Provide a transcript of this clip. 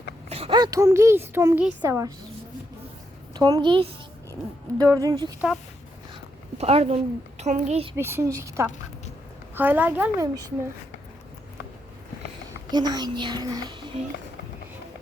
Aa, Tom Gates. Tom Gates de var. Tom Gates dördüncü kitap. Pardon, Tom Gates beşinci kitap. Hala gelmemiş mi? Yine aynı yerler.